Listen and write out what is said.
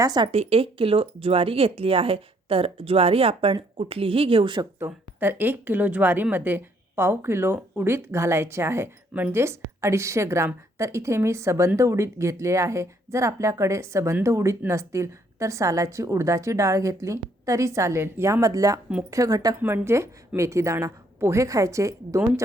त्यासाठी 1 किलो ज्वारी घेतली आहे. तर ज्वारी आपण कुठलीही घेऊ शकतो. तर 1 किलो ज्वारीमध्ये पाव किलो उडीद घालायचे आहे, म्हणजेच 250 ग्राम. तर इथे मी सबंध उडीद घेतले आहे. जर आपल्याकडे सबंध उडीद नसतील तर सालाची उडदाची डाळ घेतली तरी चालेल. यामधला मुख्य घटक म्हणजे मेथीदाणा. पोहे खायचे 2.